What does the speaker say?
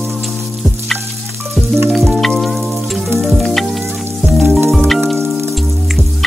(no speech)